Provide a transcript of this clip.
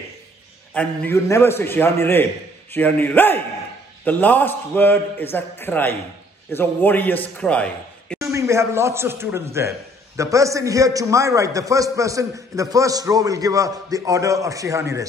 And you never say Shihani Re, Shihani Re. The last word is a cry, is a warrior's cry. Assuming we have lots of students there. The person here to my right, the first person in the first row will give her the order of Shihani Re.